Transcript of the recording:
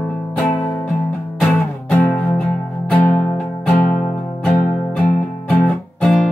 (no speech)